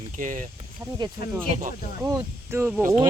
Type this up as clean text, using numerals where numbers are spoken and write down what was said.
3개 3개 초등학교. 그것도 뭐.